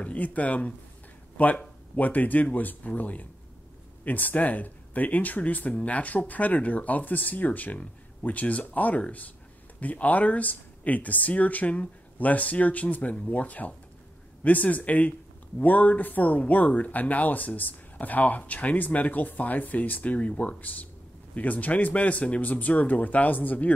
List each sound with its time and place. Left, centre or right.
0.0 s speech: left